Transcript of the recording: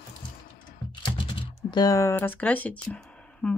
Да, раскрасить.